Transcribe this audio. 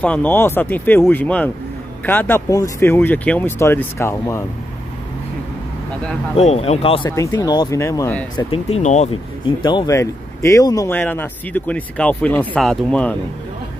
Fala, nossa, tem ferrugem, mano. Cada ponto de ferrugem aqui é uma história desse carro, mano. Ô, é um carro 79, né, mano? É. 79. Então, velho, eu não era nascido quando esse carro foi lançado, mano.